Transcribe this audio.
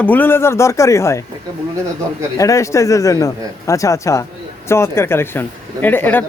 Blue laser দরকারই হয়, একটা ব্লু লেজার দরকারি এটা স্টাইজের জন্য। হ্যাঁ। আচ্ছা আচ্ছা, চমৎকার কালেকশন। এটা।